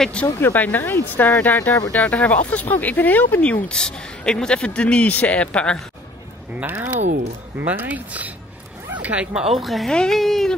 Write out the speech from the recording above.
Tokyo by Night, daar hebben we afgesproken. Ik ben heel benieuwd. Ik moet even Denise appen. Nou, meid. Kijk, mijn ogen helemaal.